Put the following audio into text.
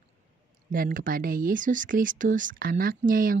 Dan kepada Yesus Kristus, anaknya yang